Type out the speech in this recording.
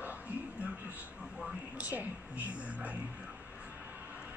Eve noticed a worrying change in their behavior.